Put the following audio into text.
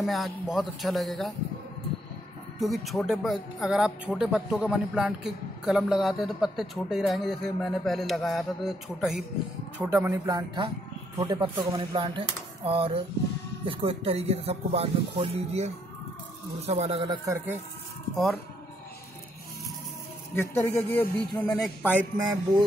में आज बहुत अच्छा लगेगा, क्योंकि अगर आप छोटे पत्तों का मनी प्लांट की कलम लगाते हैं तो पत्ते छोटे ही रहेंगे। जैसे मैंने पहले लगाया था तो ये छोटा मनी प्लांट था, छोटे पत्तों का मनी प्लांट है। और इसको एक तरीके से सबको बाद में खोल लीजिए, वो सब अलग अलग करके। और जिस तरीके की ये बीच में मैंने एक पाइप में वो